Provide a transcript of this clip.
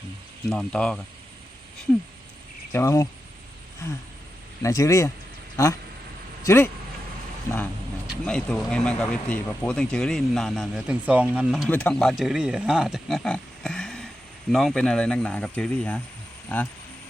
นอนต่อกัน ใช่ไหมมู ไหนเชอรี่อะฮะ เชอรี่ นานไม่ถูกไอ้มันกับเวทีพอพูดถึงเชอรี่นานๆเดี๋ยวถึงซองงั้นนะไปทางบ้านเชอรี่ฮะ น้องเป็นอะไรนักหนากับเชอรี่ฮะฮะ